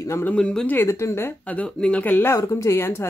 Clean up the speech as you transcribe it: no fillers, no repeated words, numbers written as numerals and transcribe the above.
നമ്മൾ മുൻപും ചെയ്തിട്ടുണ്ട്, അത് നിങ്ങൾക്ക് എല്ലാവർക്കും ചെയ്യാൻ സാധിക്കും.